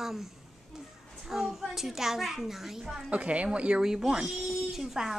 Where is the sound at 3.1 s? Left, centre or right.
Right.